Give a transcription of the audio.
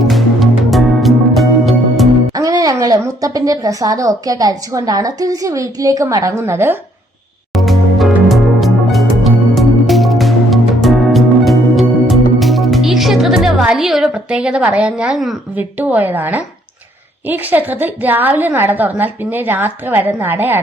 അങ്ങനെ ഞങ്ങൾ മുത്തപ്പന്റെ പ്രസാദം ഒക്കെ കഴിച്ചുകൊണ്ടാണ് തിരിച്ച് വീട്ടിലേക്ക് മടങ്ങുന്നത്. ഈ ക്ഷേത്രത്തിന്റെ വലിയൊരു പ്രത്യേകത പറയാൻ ഞാൻ വിട്ടുപോയതാണ്. ഈ ക്ഷേത്രത്തിൽ രാവിലെ നട തുറന്നാൽ പിന്നെ രാത്രി വരെ നട.